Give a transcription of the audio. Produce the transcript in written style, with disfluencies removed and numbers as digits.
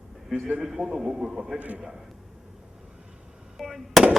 Після відходу вибухотехніка.